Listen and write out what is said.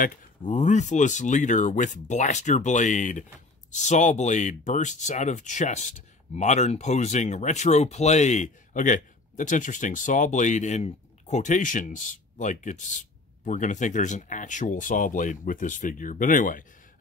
Ruthless leader with blaster blade. Sawblade bursts out of chest. Modern posing, retro play. Okay, that's interesting. Sawblade in quotations, like it's, we're going to think there's an actual Sawblade with this figure. But anyway,